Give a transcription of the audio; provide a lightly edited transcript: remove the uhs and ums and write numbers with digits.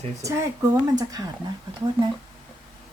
ใช่กลัวว่ามันจะขาดนะ ขอโทษนะ